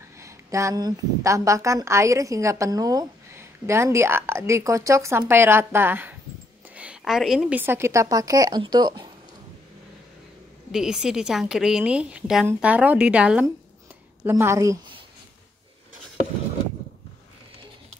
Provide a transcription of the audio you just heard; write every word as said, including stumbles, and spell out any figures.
Dan tambahkan air hingga penuh dan di, dikocok sampai rata. Air ini bisa kita pakai untuk diisi di cangkir ini dan taruh di dalam lemari.